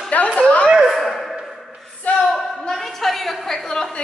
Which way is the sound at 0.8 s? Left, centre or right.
Centre.